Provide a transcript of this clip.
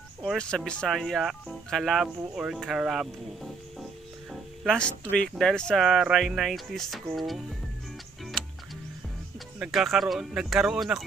Or sa Bisaya, Kalabo or Karabu. Last week, dahil sa rhinitis ko, nagkaroon ako.